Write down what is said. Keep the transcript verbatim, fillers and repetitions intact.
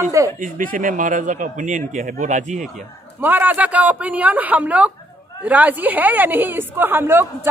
इस विषय में महाराजा का ओपिनियन क्या है, वो राजी है क्या? महाराजा का ओपिनियन हम लोग राजी है या नहीं, इसको हम लोग।